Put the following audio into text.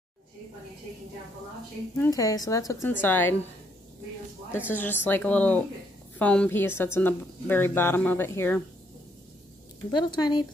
Okay, so that's what's inside. This is just like a little foam piece that's in the very bottom of it here. Little tiny.